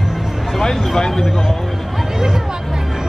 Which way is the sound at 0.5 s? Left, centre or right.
Centre.